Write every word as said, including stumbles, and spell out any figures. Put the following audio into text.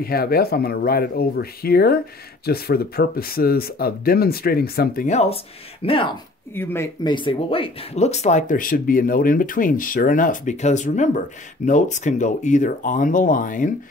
Have F. I'm gonna write it over here just for the purposes of demonstrating something else. Now, you may, may say, well, wait, looks like there should be a note in between. Sure enough, because remember, notes can go either on the line.